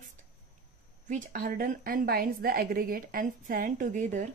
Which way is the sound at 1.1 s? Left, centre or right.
Right.